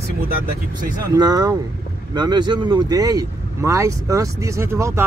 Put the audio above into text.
Se mudado daqui por 6 anos? Não, meu eu me mudei, mas antes disso a gente voltava.